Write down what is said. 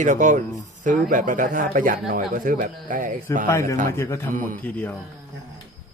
เราก็ซื้อแบบราคาประหยัดหน่อยก็ซื้อแบบใกล้ ซื้อป้ายเหลืองมาเทียก็ทำหมดทีเดียว ใช่